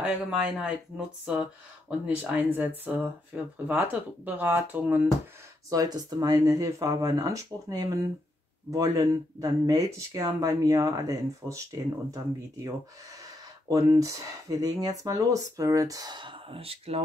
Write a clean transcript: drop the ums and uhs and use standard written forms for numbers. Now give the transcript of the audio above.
Allgemeinheit nutze und nicht einsetze für private Beratungen. Solltest du meine Hilfe aber in Anspruch nehmen wollen, dann melde dich gern bei mir. Alle Infos stehen unter dem Video. Und wir legen jetzt mal los, Spirit. Ich glaube,